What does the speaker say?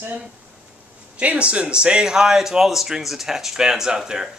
Jameson, say hi to all the Strings Attached fans out there.